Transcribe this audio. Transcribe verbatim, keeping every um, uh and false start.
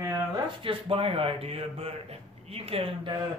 Now, that's just my idea, but you can uh,